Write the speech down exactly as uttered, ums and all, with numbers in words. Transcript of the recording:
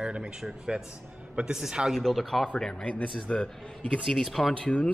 To make sure it fits. But this is how you build a cofferdam, right? And this is the, you can see these pontoons.